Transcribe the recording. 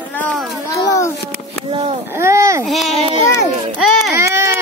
Hello. Hello. Hello.